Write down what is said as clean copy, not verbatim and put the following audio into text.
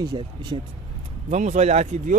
Gente, vamos olhar aqui de